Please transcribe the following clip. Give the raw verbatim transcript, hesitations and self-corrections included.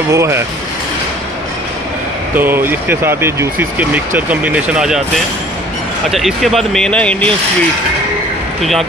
वो है। तो इसके साथ ये जूसेस के मिक्सचर कॉम्बिनेशन आ जाते हैं। अच्छा, इसके बाद मेन है इंडियन स्वीट्स। तो यहाँ।